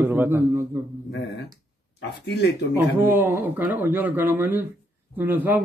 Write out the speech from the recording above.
Ναι. Αυτοί, λέει, τον είχαν. Αφού ο γέρον Καραμανλής τον εθαύμαζε.